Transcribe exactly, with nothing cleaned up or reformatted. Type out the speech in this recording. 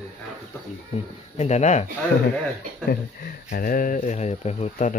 Em đã nè. À đó, hay phải hụt ta.